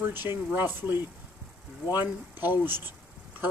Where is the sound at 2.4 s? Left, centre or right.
Right.